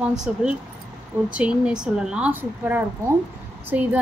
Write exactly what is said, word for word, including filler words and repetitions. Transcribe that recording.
Responsible ஒரு செயின்னே சொல்லலாம். சூப்பராக இருக்கும். ஸோ இது.